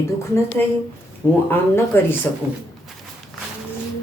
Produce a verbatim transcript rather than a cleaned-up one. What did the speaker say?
દુઃખ ન થયું? હું આમ ન કરી શકું.